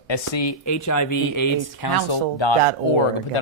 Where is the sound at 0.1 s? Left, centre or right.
Left.